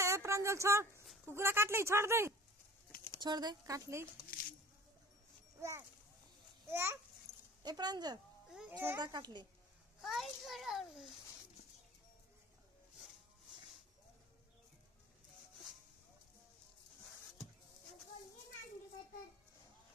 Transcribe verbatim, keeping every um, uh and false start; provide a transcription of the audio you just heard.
ए प्रांजल छोड़, कुकुरा काट ले, छोड़ दे, छोड़ दे, काट ले। ए प्रांजल छोड़ दा, काट ले।